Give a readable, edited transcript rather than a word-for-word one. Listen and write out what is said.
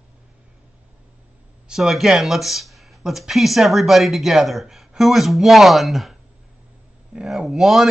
So again, let's piece everybody together. Who is 1? Yeah, 1.